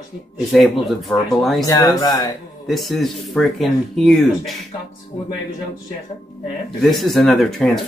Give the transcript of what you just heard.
is able to verbalize this. This is freaking huge. This is another